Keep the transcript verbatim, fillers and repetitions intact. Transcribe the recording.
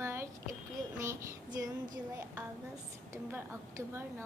March, April, May, June, July, August, September, October.